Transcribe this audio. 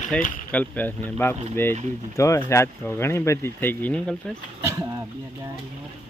થઈ કલ્પેશ ને બાપુ બે દૂધ ધોવે છે. આજ તો ઘણી બધી થઈ ગઈ નહીં કલ્પેશ? હા, બે ગાડી.